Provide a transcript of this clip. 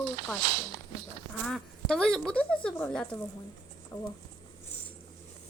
Локація. А, та ви будете заправляти вогонь? Алло.